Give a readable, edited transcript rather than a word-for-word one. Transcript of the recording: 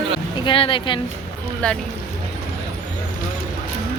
এখানে দেখেন ফুলদানি।